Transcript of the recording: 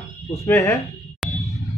उसमें है।